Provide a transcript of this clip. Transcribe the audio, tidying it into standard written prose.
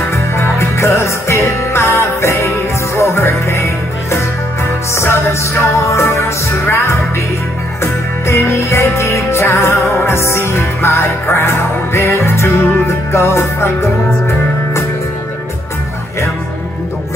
Because in my veins flow hurricanes, southern storms surround me. In Yankeetown I seek my ground, into the Gulf I go. I am the